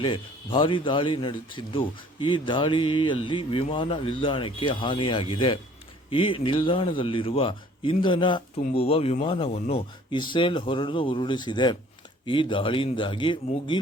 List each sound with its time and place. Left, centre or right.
0.0 s speech: left